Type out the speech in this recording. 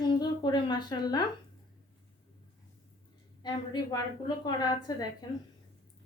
সুন্দর করে মাশাআল্লাহ এমব্রয়ডারি ওয়ার্কগুলো করা আছে দেখেন।